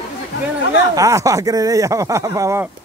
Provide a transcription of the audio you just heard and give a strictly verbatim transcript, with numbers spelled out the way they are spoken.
Ah, va a creer ella, va, va, va.